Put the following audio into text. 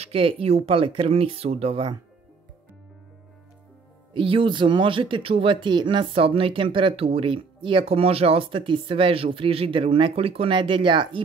I upale krvnih sudova. Juzu možete čuvati na sobnoj temperaturi, iako može ostati svež u frižideru nekoliko nedelja.